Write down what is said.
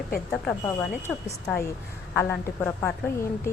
పెద్ద ప్రభావాన్ని చూపిస్తాయి. అలాంటి పొరపాట్లు ఏంటి?